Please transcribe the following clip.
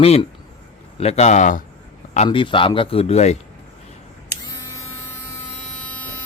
มีด และก็ อันที่สามก็คือเดือย